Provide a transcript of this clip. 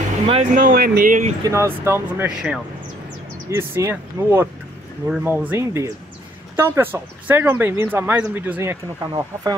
Mas não é nele que nós estamos mexendo, e sim no outro, no irmãozinho dele. Então, pessoal, sejam bem-vindos a mais um videozinho aqui no canal Rafael.